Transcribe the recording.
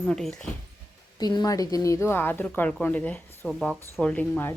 ನೋಡಿ, ಇಲ್ಲಿ ಪಿನ್ ಮಾಡಿದ್ದೀನಿ ಇದು, ಆದರೂ ಕಳ್ಕೊಂಡಿದೆ. So box folding ಮಾಡಿ.